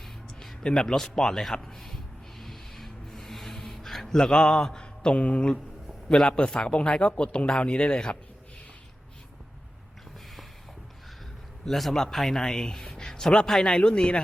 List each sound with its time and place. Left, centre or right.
0.6 s speech: centre
2.4 s a sound: centre
4.0 s speech: centre
11.7 s a man's voice: centre
12.4 s speech: centre